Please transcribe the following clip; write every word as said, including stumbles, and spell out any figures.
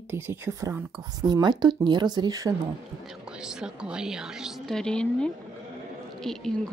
Тысячи франков. Снимать тут не разрешено. Такой саквояж старинный и.